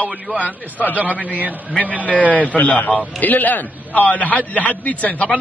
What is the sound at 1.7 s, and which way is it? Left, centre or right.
A man's voice, left.